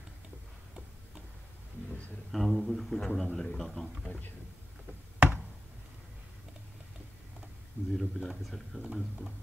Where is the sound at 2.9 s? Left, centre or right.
Centre.